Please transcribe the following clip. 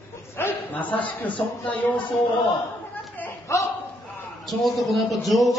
まさしくそんな様相を。ちょっとこのやっぱ場